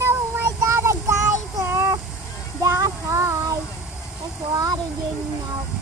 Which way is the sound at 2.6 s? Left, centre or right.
Right.